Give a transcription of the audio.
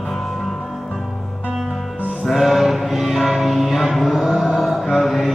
Céu que a minha boca.